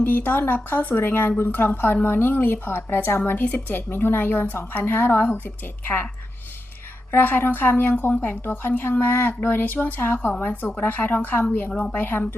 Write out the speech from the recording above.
ดีต้อนรับเข้าสู่รายงานบุญครองพร Morning Report ประจำวันที่ 17 มิถุนายน 2567 ค่ะ ราคาทองคำยังคงแกว่งตัวค่อนข้างมาก โดยในช่วงเช้าของวันศุกร์ราคาทองคำเหวี่ยงลงไปทำจุด